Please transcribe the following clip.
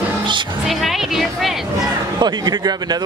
Say hi to your friend. Oh, you gonna grab another